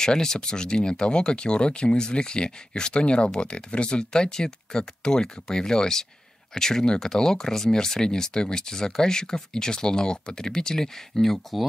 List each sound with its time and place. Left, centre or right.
0.0 s speech: left
4.1 s speech: left